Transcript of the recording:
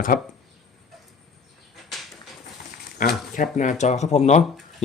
ครับ แคปหน้าจอครับผมเนาะ